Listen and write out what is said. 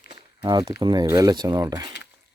അകത്തേക്കൊന്നേ വില ചെന്നോട്ടെ.